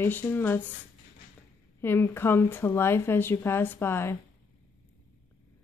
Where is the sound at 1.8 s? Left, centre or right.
Centre.